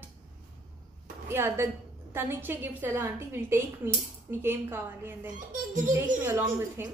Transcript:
Yeah, తను ఇచ్చే gifts ఎలా అంటే, will take me, నీకేం కావాలి, and then take me along with him.